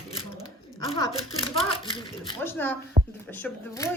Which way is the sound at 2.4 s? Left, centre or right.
Centre.